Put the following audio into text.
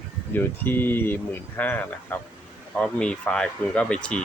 อยู่ที่ 15,000นะครับเพราะมีไฟล์คุณก็ไปฉีก